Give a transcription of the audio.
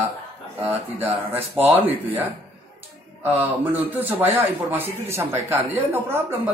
Tidak respon gitu ya, menuntut supaya informasi itu disampaikan, ya no problem.